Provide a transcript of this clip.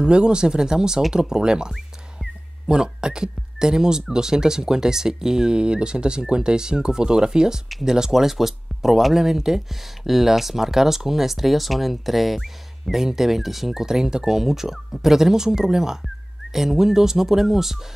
Luego nos enfrentamos a otro problema. Bueno, aquí tenemos 256 y 255 fotografías, de las cuales pues probablemente las marcadas con una estrella son entre 20, 25, 30 como mucho. Pero tenemos un problema. En Windows no podemos